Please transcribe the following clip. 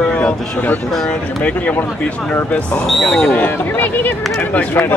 You got this, you got this. Current, you're making everyone on the beach nervous. You gotta get in. You're making everyone And like trying to